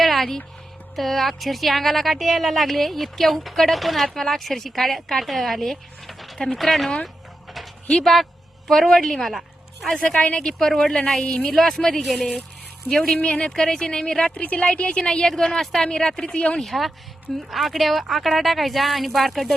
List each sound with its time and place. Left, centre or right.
0.0 s a sound: centre
0.9 s speech: centre
8.0 s a woman's voice: centre
9.9 s a woman's voice: left
11.5 s a woman's voice: centre
13.1 s a woman's voice: left
14.3 s a woman's voice: left; by 16.3 s centre
16.3 s speech: left
16.6 s speech: centre